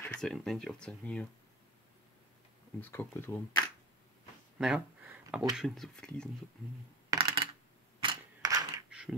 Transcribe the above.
Das da hinten eigentlich oft sein hier. Ums Cockpit rum. Naja, aber auch schön so Fliesen. So. Schön.